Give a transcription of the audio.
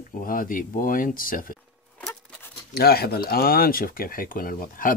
وهذه 0.7. لاحظ الآن، شوف كيف حيكون الوضع.